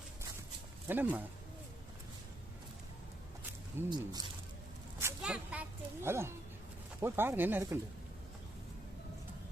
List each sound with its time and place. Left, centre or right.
0.9 s speech: centre
3.8 s speech: centre
4.9 s zipper: centre
7.0 s speech: centre